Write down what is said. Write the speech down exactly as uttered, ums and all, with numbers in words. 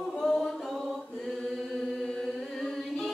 ごとく。